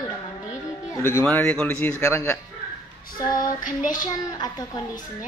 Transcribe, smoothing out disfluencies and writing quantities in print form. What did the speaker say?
Udah mandiri dia. Udah gimana dia kondisinya sekarang, Kak? So condition atau kondisinya.